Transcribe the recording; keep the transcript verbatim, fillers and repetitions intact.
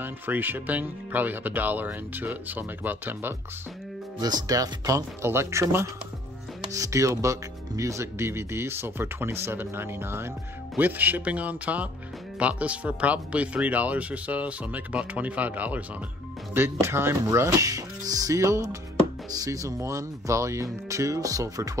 Free shipping. Probably have a dollar into it, so I'll make about ten bucks. This Daft Punk Electroma Steelbook Music D V D sold for twenty-seven ninety-nine with shipping on top. Bought this for probably three dollars or so, so I'll make about twenty-five dollars on it. Big Time Rush Sealed Season one, Volume two, sold for twelve.